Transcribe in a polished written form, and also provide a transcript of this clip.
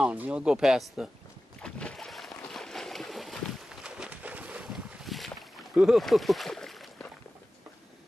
You'll go past the...